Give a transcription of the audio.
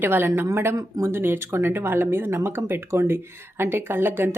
అంటే వాళ్ళని నమ్మడం ముందు నేర్చుకోండి. అంటే వాళ్ళ మీద నమ్మకం పెట్టుకోండి. అంటే కళ్ళకు గంతలు.